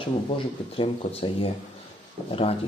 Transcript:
Бачимо Божу підтримку, це є радість.